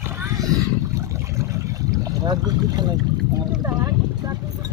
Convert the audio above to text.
একদম কিছু নাই।